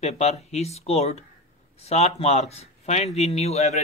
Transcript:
Paper he scored 60 marks. Find the new average.